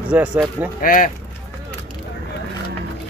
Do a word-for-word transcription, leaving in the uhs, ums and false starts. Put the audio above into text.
dezessete, né? É.